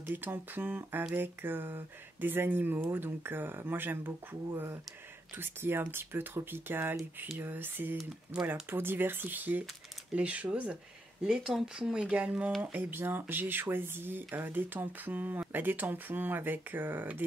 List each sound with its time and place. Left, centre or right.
0.0 s speech: right
5.4 s speech: right
10.1 s speech: right
11.2 s speech: centre; by 12.5 s right
12.7 s speech: right